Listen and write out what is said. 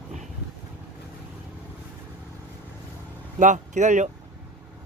나 기다려.